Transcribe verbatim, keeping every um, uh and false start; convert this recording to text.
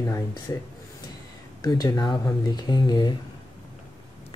Nine से। तो जनाब हम लिखेंगे।